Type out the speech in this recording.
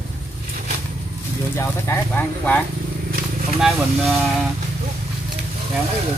Vừa chào tất cả các bạn. Hôm nay mình mấy.